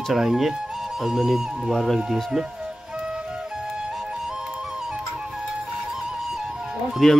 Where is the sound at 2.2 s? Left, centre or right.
Centre.